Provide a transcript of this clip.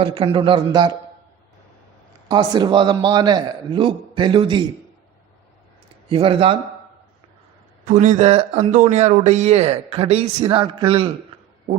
கண்டுணர்ந்தார். ஆசிர்வாதமான look பெலுதி இவர்தான் புனித அந்தோனியாருடைய கடைசி நாட்களில்.